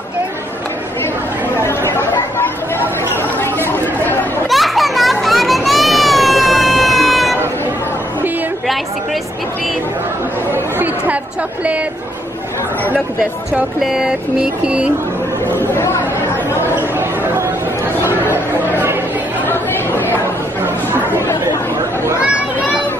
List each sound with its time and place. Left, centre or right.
1.6 s chatter: left
4.5 s children playing: centre
13.7 s vehicle: centre
15.4 s speech: left
18.3 s chatter: right
19.4 s chatter: left